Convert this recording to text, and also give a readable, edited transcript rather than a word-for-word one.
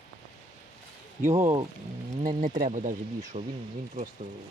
Його не треба навіть більшого, він просто.